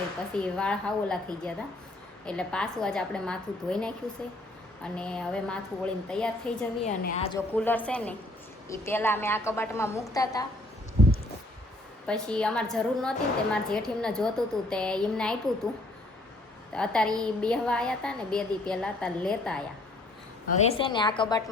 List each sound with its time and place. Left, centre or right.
0.3 s a woman's voice: centre
6.8 s a woman's voice: left
7.5 s a woman's voice: centre
12.0 s a woman's voice: centre
16.7 s a woman's voice: centre
20.7 s a woman's voice: centre